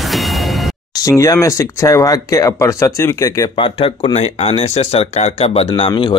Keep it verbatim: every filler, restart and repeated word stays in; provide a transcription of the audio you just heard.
सिंघिया में शिक्षा विभाग के अपर सचिव के के पाठक को नहीं आने से सरकार का बदनामी हो।